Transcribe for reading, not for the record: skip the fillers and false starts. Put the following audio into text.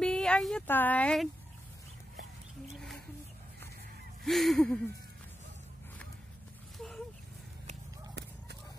Are you tired?